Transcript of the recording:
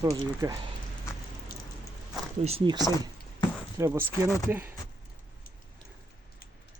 Теж яке. Той сніг все треба скинути.